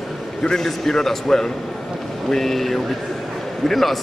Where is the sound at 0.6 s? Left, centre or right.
Centre.